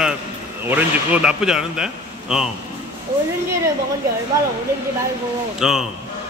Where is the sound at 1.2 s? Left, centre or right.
Centre.